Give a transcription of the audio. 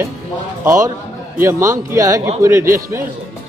और यह मांग किया है कि पूरे देश में।